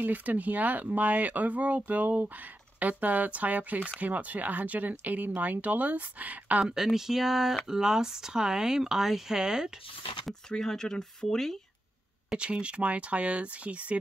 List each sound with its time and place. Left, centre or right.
0.0 s speech: right
6.6 s speech: centre
10.6 s speech: centre
12.3 s speech: right